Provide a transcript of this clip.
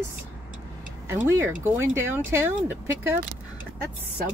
And we are going downtown to pick up at Subway.